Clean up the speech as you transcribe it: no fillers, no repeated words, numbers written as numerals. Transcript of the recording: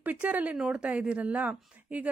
ಪಿಕ್ಚರಲ್ಲಿ ನೋಡ್ತಾ ಇದ್ದೀರಲ್ಲ ಈಗ.